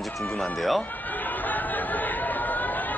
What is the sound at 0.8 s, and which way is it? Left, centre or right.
Chatter, left.